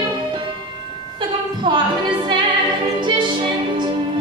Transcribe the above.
The compartment is air-conditioned.